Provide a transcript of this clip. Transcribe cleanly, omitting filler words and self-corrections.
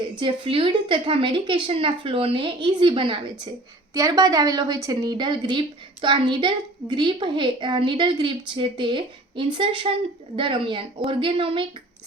જે ફ્લુઇડ તથા મેડિકેશનના ફ્લોને ઇઝી બનાવે છે. ત્યારબાદ આવેલો હોય છે નીડલ ગ્રીપ. તો આ નીડલ ગ્રીપ છે તે ઇન્સર્શન દરમિયાન એર્ગોનોમિક.